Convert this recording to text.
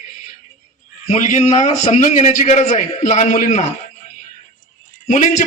मुलगींना समजून घेण्याची गरज आहे, लहान मुलींना. मुलींची.